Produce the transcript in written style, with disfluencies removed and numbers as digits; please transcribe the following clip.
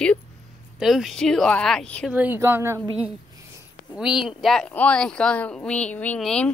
Those two are actually gonna be that one is gonna be renamed.